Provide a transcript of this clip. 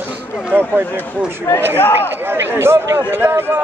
To pewnie kusi. Dobra, wstawaj!